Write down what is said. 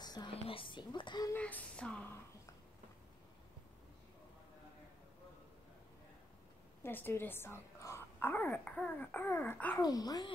So let's see, what kind of song? Let's do this song. R, R, R, R, man.